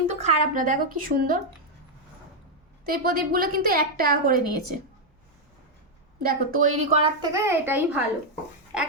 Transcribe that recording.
কিন্তু খারাপ না, দেখো কি সুন্দর। তো এই প্রদীপগুলো কিন্তু 1 টাকা করে নিয়েছে। দেখো তৈরি করার থেকে এটাই ভালো।